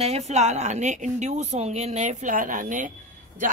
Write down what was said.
नए फ्लावर आने इंड्यूस होंगे, नए फ्लावर आने।